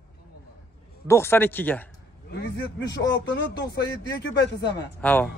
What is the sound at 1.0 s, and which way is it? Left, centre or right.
Speech, centre.